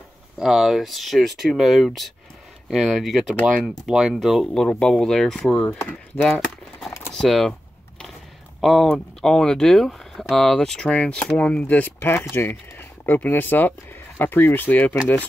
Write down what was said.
It shows two modes, and you get the blind little bubble there for that. So all I want to do, let's transform this packaging. Open this up. I previously opened this.